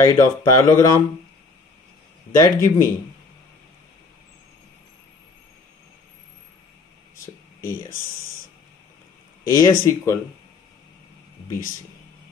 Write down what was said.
Side of parallelogram, that give me so AS. AS equal BC.